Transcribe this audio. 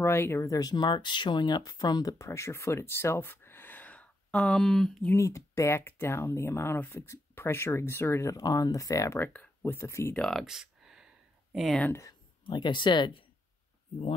Right, or there's marks showing up from the pressure foot itself, you need to back down the amount of pressure exerted on the fabric with the Feadogs. And like I said, you want